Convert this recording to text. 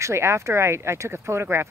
Actually, after I took a photograph.